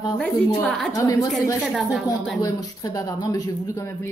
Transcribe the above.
Vas-y, toi, à toi, Non, mais moi, c'est vrai, je suis trop contente. Ouais, moi, je suis très bavarde. Non, mais j'ai voulu quand même vous